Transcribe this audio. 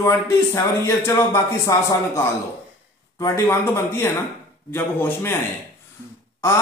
27 year, चलो बाकी 7 साल निकाल लो, 21 तो बनती है ना जब होश में आए हैं।